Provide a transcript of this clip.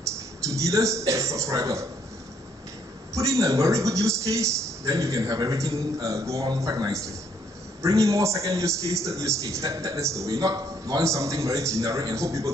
To dealers, to subscriber. Put in a very good use case, then you can have everything go on quite nicely. Bring in more second use case, third use case. That is the way. Not launch something very generic and hope people